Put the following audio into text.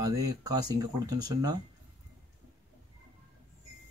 அதே காசு இங்கே கொடுத்தேன்னு சொன்னால்.